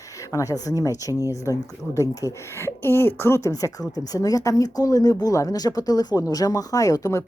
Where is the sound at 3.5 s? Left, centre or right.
Left.